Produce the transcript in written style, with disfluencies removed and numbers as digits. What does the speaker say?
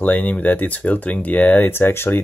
Claiming that it's filtering the air, it's actually